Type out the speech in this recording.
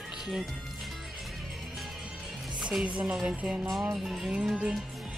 Aqui, 6,99, lindo.